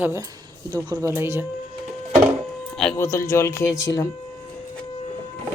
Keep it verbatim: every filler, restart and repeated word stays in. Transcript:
হবে দুপুরবেলায় যা এক বোতল জল খেয়েছিলাম।